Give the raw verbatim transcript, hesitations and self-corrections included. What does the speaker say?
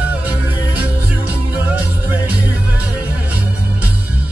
A little too much, baby.